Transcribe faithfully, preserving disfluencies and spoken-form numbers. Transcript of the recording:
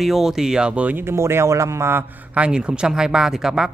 Thì với những cái model năm hai nghìn không trăm hai mươi ba thì các bác.